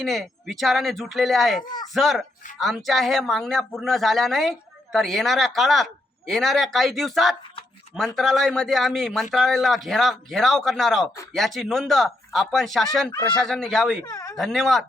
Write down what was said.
विचाराने जुटलेले आहे. जर आमच्या हे मागण्या पूर्ण झाल्या नाही तर येणाऱ्या काळात, येणाऱ्या काही दिवसात मंत्रालयामध्ये आम्ही मंत्रालयाला घेराव करणार आहोत. याची नोंद आपण शासन प्रशासनाने घ्यावी. धन्यवाद.